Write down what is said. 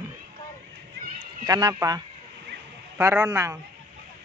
Ikan apa? Baronang.